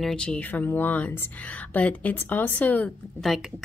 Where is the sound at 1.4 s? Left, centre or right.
Left.